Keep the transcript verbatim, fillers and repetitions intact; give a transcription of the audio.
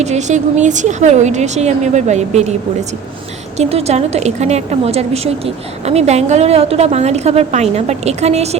ড্রেসেই ঘুমিয়েছি, আবার ওই ড্রেসেই আমি আবার বেরিয়ে পড়েছি। কিন্তু জানো তো, এখানে একটা মজার বিষয় কি, আমি ব্যাঙ্গালোরে অতটা বাঙালি খাবার পাই না, বাট এখানে এসে।